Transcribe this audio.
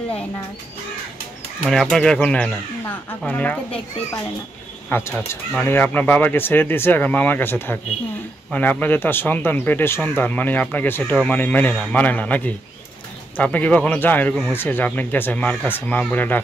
নেয় না। মানে আপনাকে এখন নেয় না? না, এখন আমাকে দেখতেই পারে না। আচ্ছা আচ্ছা, মানে আপনার বাবাকে ছেড়ে দিয়েছে, এখন মামার কাছে থাকে। মানে আপনার যে তার সন্তান, পেটের সন্তান, মানে আপনাকে সেটাও মানে মেনে না, মানে না নাকি? তা আপনি কি কখনো যান এরকম হয়েছে যে আপনি গেছেন মার কাছে, মা বলে ডাক?